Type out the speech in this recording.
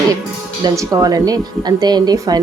దంచుకోవాలండి. అంతే అండి. ఫైనల్.